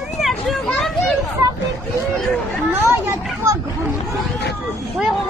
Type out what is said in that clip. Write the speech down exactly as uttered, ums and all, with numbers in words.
Non, il y a trois grands.